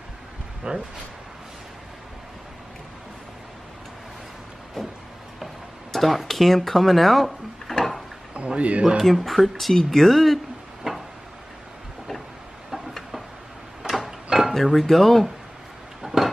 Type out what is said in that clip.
All right. Stock cam coming out. Oh yeah. Looking pretty good. There we go.